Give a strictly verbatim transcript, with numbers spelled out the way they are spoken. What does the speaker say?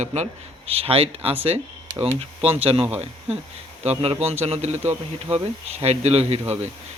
আপনার ষাট আছে এবং পঞ্চান্ন হয়। হ্যাঁ, তো আপনারা পঞ্চান্ন দিলে তো আপনার হিট হবে, ষাট দিলেও হিট হবে।